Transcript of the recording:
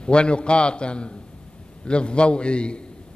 ونقاطا للضوء.